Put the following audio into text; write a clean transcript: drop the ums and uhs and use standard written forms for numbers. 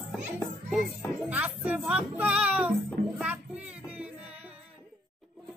আসছে ভক্ত রাত্রি দিনে।